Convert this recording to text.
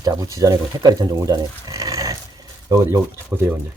자, 무치잖아요. 그럼 색깔이 점점 오잖아요. 여기 보세요, 이제.